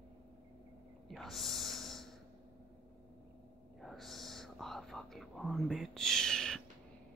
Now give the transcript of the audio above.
Yes. Yes, I fucking won, bitch.